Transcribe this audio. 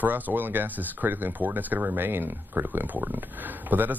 For us, oil and gas is critically important. It's going to remain critically important. But that doesn't